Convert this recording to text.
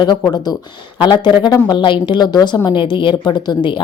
తిరగకూడదు. అలా తిరగడం వల్ల ఇంటిలో దోషం అనేది ఏర్పడుతుంది.